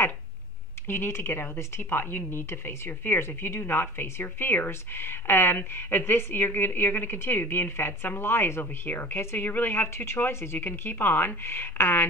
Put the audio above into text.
You need to get out of this teapot. You need to face your fears. If you do not face your fears, you're going to continue being fed some lies over here. Okay, so you really have two choices. You can keep on and